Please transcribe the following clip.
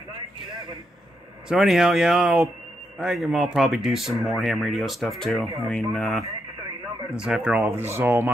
So anyhow, yeah, I'll probably do some more ham radio stuff too. I mean, after all, this is all